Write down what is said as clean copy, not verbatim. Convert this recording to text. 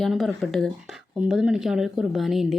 പുറപ്പെട്ടത്. 9 മണിക്ക് അവിടെ ഒരു കുർബാനയുണ്ട്.